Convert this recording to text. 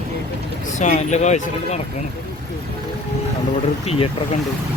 സ്റ്റാൻഡിലെ കാഴ്ച കണ്ട് നടക്കുകയാണ്. അവിടെ ഒരു തിയേറ്ററൊക്കെ ഉണ്ട്.